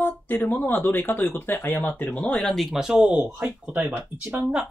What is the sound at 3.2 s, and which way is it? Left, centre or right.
Speech, right.